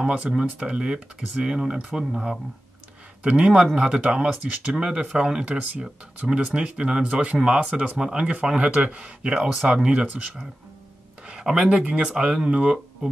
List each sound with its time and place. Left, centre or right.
0.0 s speech: centre
11.2 s a sound: centre
12.0 s speech: centre